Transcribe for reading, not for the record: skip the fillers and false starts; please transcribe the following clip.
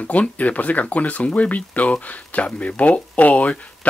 Cancún y de por sí Cancún es un huevito. Ya me voy.